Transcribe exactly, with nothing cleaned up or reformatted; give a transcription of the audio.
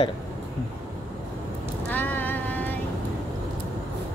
Hai.